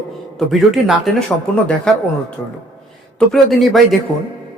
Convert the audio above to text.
তো ভিডিওটি না টেনে সম্পূর্ণ দেখার অনুরোধ রইল। তো প্রিয় দিনী ভাই দেখুন,